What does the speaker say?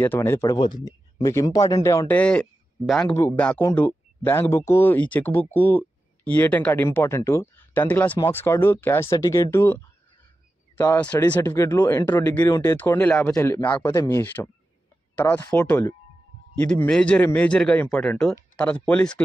జీతం అనేది పడిపోతుంది. మీకు ఇంపార్టెంట్ ఏమంటే bank book, account, bank book, ఈ చెక్ బుక్, ఈ ATM card important. 10th class marks card, caste certificate, study సర్టిఫికేట్లు, ఇంటర్ డిగ్రీ ఉంటే ఎత్తుకోండి, లేకపోతే మీ ఇష్టం. తర్వాత ఫోటోలు, ఇది మేజర్గా ఇంపార్టెంట్. తర్వాత పోలీస్.